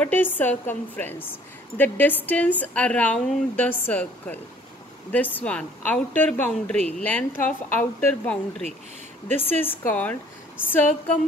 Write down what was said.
What is circumference? The distance around the circle. This one, outer boundary, length of outer boundary. This is called circumference.